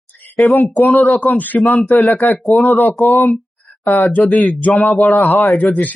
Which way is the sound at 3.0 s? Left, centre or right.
Left.